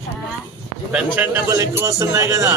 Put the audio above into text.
Pension డబ్బులు ఎక్కువ వస్తున్నాయి కదా.